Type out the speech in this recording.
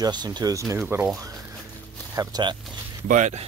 Adjusting to his new little habitat. But